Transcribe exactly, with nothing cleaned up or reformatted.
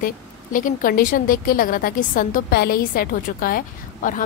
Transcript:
थे, लेकिन कंडीशन देख के लग रहा था कि सन तो पहले ही सेट हो चुका है और हम।